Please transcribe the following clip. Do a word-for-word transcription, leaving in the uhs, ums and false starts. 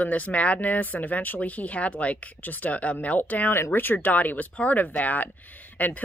In this madness, and eventually he had like just a, a meltdown, and Richard Doty was part of that. And